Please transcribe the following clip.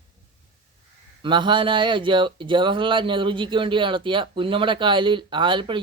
മഹാനായ ജവഹർലാൽ നെഹ്റുജിക്ക് വേണ്ടി നടത്തിയ പുന്നമടക്കായലിൽ ആലപ്പുഴ.